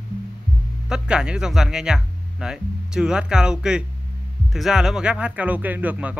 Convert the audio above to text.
Tất cả những dòng dàn nghe nhạc đấy, trừ hát karaoke. Thực ra nếu mà ghép hát karaoke cũng được mà.